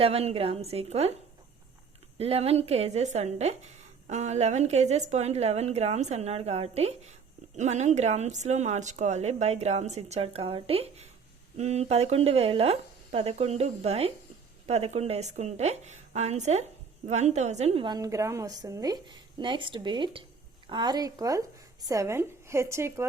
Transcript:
11 grams equal 11 kgs అంటే 11 kgs point 11 grams అన్నాడు కాబట్టి మనం గ్రామ్స్లో మార్చుకోవాలి. బై గ్రామ్స్ ఇచ్చాడు కాబట్టి 11,011 బై 11 వేసుకుంటే ఆన్సర్ 1001 గ్రామ్ వస్తుంది. Next bit, R equal 7, H equal.